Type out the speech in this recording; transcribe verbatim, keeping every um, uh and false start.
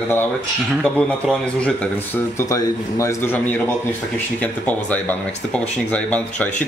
Mhm. To były naturalnie zużyte, więc tutaj no, jest dużo mniej roboty niż takim silnikiem typowo zajebanym. Jak jest typowo silnik zajebany, to trzeba i